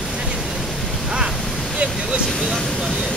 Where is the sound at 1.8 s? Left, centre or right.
Right.